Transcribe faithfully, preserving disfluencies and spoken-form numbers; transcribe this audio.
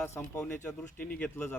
संपवण्याच्या दृष्टीने घेतलं जातं.